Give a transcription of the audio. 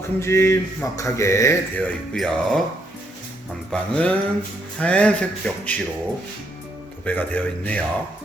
큼지막하게 되어 있고요. 안방은 하얀색 벽지로 도배가 되어 있네요.